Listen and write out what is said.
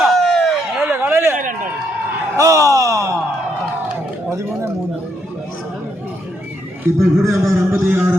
കളയല്ലേ, കളയല്ലേ. ആ 13-3. ഇപ്പോൾ കൂടിയാമ്പാറ 56.